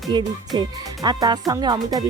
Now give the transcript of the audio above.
দিচ্ছে। আর তার সঙ্গে অমিতা।